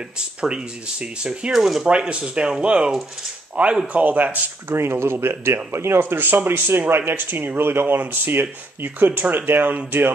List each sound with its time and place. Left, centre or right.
1.5 s speech: centre
1.9 s speech: right
4.0 s speech: right
4.6 s speech: right